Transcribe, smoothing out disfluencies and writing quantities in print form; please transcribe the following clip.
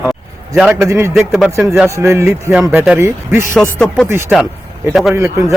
যে আরেকটা জিনিস দেখতে পাচ্ছেন যে আসলে লিথিয়াম ব্যাটারি বিশ্বস্ত প্রতিষ্ঠান, এটা ইলেকট্রনিক।